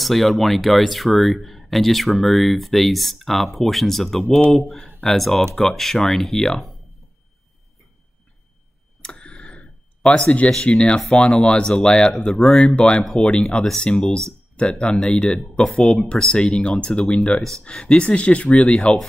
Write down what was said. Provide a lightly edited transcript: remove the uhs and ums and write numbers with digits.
I'd want to go through and just remove these portions of the wall as I've got shown here. I suggest you now finalize the layout of the room by importing other symbols that are needed before proceeding onto the windows. This is just really helpful.